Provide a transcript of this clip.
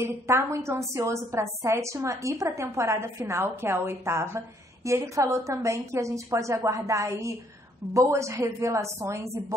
Ele tá muito ansioso para a sétima e para a temporada final, que é a oitava. E ele falou também que a gente pode aguardar aí boas revelações e